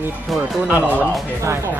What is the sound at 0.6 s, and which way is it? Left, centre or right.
Speech, right.